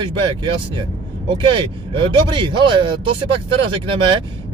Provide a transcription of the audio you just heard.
Back, jasně. OK, dobrý, hele, to si pak teda řekneme.